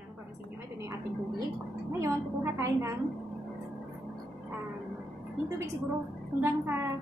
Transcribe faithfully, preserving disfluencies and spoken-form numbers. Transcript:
Mapapansin nyo, ito na yung ating tubig. Ngayon, kukuha tayo ng um, yung tubig siguro kung gaano ka.